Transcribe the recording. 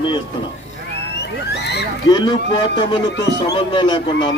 ఇస్తున్నా. గెలుపోటములతో సంబంధం లేకుండా.